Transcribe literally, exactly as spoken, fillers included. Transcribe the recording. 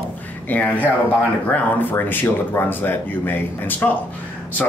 And have a bonded ground for any shielded runs that you may install. So.